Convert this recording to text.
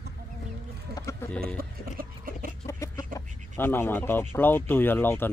Ces pab no mas tau plaub tug yog lau tag.